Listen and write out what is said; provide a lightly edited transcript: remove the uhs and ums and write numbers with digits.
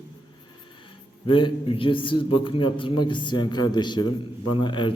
Ve ücretsiz bakım yaptırmak isteyen kardeşlerim bana